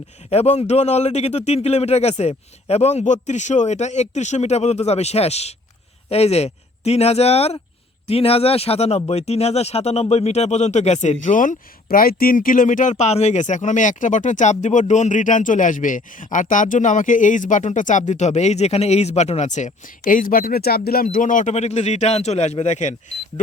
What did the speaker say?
এবং drone already কিন্তু 3 kilometre গেছে এবং 3200, এটা 3100 মিটার পর্যন্ত যাবে শেষ। এই যে 3097, 3097 মিটার পর্যন্ত গেছে ড্রোন, প্রায় 3 কিলোমিটার পার হয়ে গেছে। এখন আমি একটা বাটনে চাপ দিব, ড্রোন রিটার্ন চলে আসবে। আর তার জন্য আমাকে এইচ বাটনটা চাপ দিতে হবে। এই যেখানে এইচ বাটন আছে, এইচ বাটনে চাপ দিলাম, drone automatically return চলে আসবে। দেখেন।